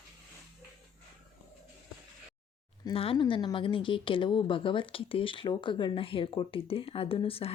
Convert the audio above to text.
ನಾನು ನನ್ನ ಮಗನಿಗೆ ಕೆಲವು ಭಗವದ್ಗೀತೆಯ ಶ್ಲೋಕಗಳನ್ನ ಹೇಳ್ಕೊಟ್ಟಿದ್ದೆ, ಅದನ್ನು ಸಹ.